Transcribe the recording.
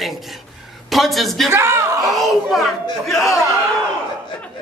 Punches given. Oh my God!